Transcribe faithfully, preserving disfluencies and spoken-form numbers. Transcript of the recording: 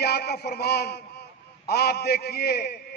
का फरमान आप देखिए।